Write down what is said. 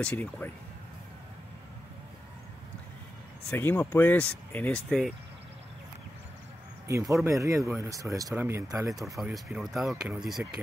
Siricuey. Seguimos pues en este informe de riesgo de nuestro gestor ambiental, Héctor Fabio Espino Hurtado, que nos dice que